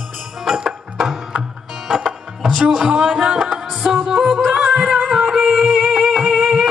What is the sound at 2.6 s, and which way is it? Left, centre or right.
Music, right.